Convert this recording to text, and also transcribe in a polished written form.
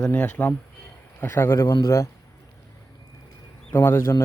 নিয়ে আসলাম। আশা করি বন্ধুরা তোমাদের জন্য।